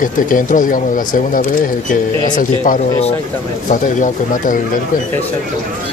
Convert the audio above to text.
Que entró, digamos, la segunda vez, el que hace el disparo fatal, digamos, que mata al delincuente. Exactamente.